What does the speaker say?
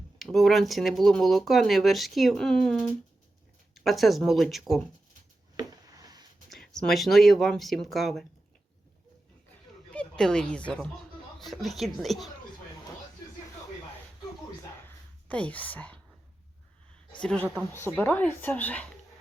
Бо вранці не було молока, ні вершків. А це з молочком. Смачної вам всім кави. Під телевізором. Вихідний. Та й все. Сережа там собирається вже.